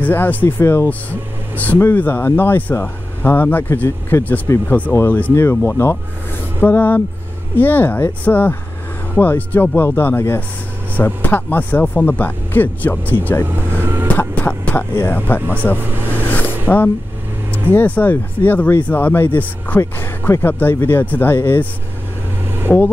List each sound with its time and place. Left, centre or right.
0.0 s speech: left
13.5 s vehicle: right
14.1 s a sound: left
15.0 s speech: left
16.3 s a sound: left
16.6 s speech: left
22.7 s speech: centre